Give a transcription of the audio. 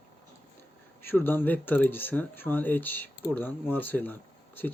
Şuradan web tarayıcısı, şu an Edge, buradan varsayılan.